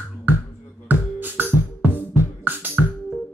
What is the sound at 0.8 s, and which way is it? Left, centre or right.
Music, right.